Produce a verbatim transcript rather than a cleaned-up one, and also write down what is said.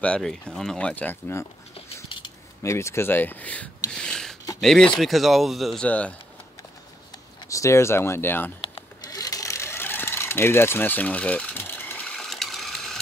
Battery. I don't know why it's acting up. Maybe it's because I... Maybe it's because all of those uh, stairs I went down. Maybe that's messing with it.